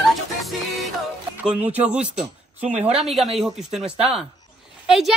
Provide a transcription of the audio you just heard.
Con mucho gusto. Su mejor amiga me dijo que usted no estaba. Ella